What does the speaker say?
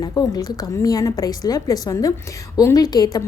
உங்களுக்கு கம்மியான ப்ரைஸில் ப்ளஸ் வந்து உங்களுக்கு ஏற்ற.